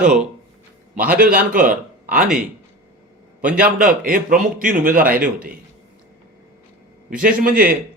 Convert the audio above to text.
जाधव, महादेव जानकर आणि पंजाब डख हे प्रमुख तीन उमेदवार राहिले होते. विशेष म्हणजे.